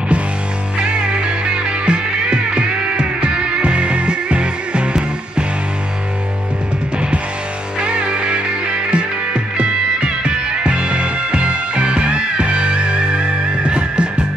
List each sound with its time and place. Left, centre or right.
0.7 s music: right
7.8 s music: right